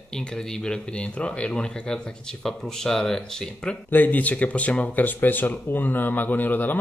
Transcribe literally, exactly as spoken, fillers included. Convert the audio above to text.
Incredibile qui dentro, è l'unica carta che ci fa plussare sempre. Lei dice che possiamo evocare special un mago nero dalla.